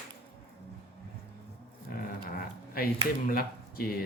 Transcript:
หา item ลักเก